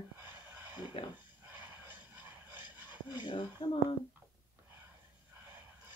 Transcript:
There we go. There we go. Come on.